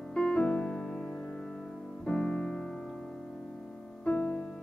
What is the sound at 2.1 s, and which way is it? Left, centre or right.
Piano, centre.